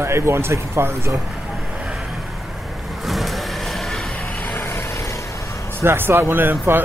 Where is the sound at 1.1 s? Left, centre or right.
Centre.